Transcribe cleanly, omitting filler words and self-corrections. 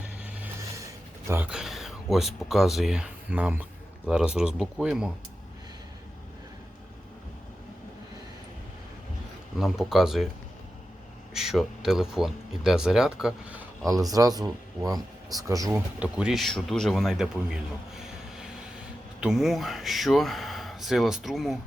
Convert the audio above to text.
Так, ось показує нам, зараз розблокуємо. Нам показує, що телефон йде зарядка, але зразу вам скажу таку річ, що дуже вона йде повільно. Тому що сила струму.